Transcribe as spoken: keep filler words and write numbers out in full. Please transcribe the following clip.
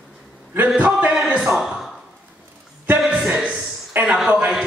Le trente et un décembre deux mille seize, un accord a été